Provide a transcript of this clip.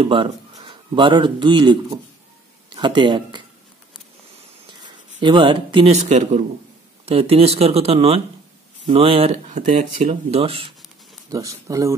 12, 12-র 2 লিখব, হাতে 1। এবার 3 স্কোয়ার করব, তাহলে 3 স্কোয়ার কত? 9, 9 আর হাতে 1 ছিল 10, 10। তাহলে।